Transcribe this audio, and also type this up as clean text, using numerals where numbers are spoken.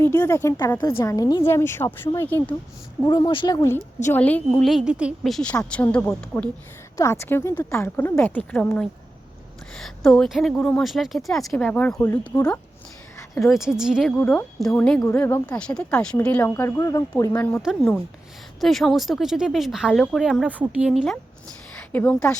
Video দেখেন তারা তো জানেনই যে আমি সবসময় কিন্তু গুঁড়ো মশলাগুলি জলে গুলেই দিতে বেশি স্বাচ্ছন্দ্য বোধ করি। তো আজকেও কিন্তু তার কোনো ব্যতিক্রম নয়। তো এখানে গুঁড়ো মশলার ক্ষেত্রে আজকে ব্যবহার হলুদ গুঁড়ো রয়েছে, জিরে গুঁড়ো, ধনে গুঁড়ো এবং তার সাথে কাশ্মীরি লঙ্কার গুঁড়ো এবং পরিমাণ মতো নুন। তো এই সমস্ত কিছু দিয়ে বেশ ভালো করে আমরা ফুটিয়ে নিলাম এবং তার